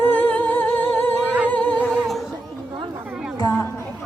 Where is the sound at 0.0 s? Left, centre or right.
Left.